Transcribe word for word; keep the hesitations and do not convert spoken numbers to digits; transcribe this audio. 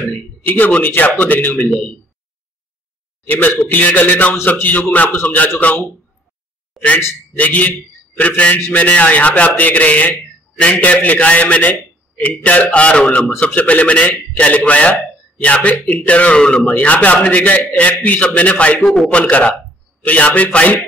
ठीक है, वो नीचे आपको देखने को मिल जाएगी। ये मैं इसको क्लियर कर लेता हूँ, सब चीजों को मैं आपको समझा चुका हूँ फ्रेंड्स। देखिए फिर फ्रेंड्स मैंने यहाँ पे आप देख रहे हैं प्रिंट एफ लिखा है मैंने, इंटर आ रोल नंबर। सबसे पहले मैंने क्या लिखवाया यहाँ पे, inter roll number. यहाँ पे आपने देखा एफ पी सब मैंने फाइल को ओपन करा तो यहाँ पे फाइल।